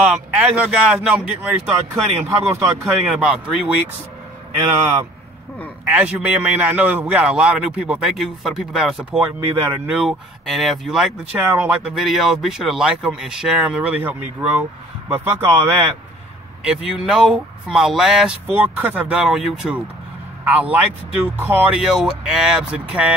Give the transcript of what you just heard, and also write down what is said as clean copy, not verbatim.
As you guys know, I'm getting ready to start cutting. I'm probably gonna start cutting in about 3 weeks. And as you may or may not know, we got a lot of new people. Thank you for the people that are supporting me that are new. And if you like the channel, like the videos, be sure to like them and share them. They really help me grow. But fuck all that. If you know from my last 4 cuts I've done on YouTube, I like to do cardio, abs, and calves.